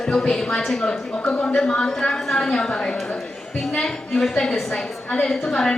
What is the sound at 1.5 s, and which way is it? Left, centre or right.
A woman's voice, centre.